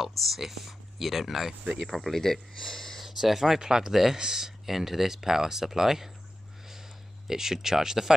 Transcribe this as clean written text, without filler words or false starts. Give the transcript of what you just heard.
Volts, if you don't know, but you probably do. So if I plug this into this power supply, it should charge the phone.